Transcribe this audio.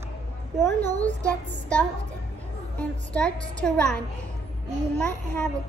Your nose gets stuffed and starts to run. You might have a